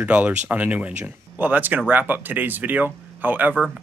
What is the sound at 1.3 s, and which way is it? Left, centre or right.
Speech, right.